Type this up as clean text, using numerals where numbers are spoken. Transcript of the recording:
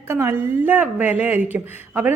ഒക്കെ നല്ല വിലയായിരിക്കും. അവർ.